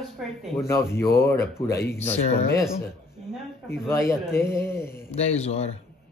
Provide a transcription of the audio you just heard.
Por 9 horas, por aí que nós começa, e vai até 10 horas.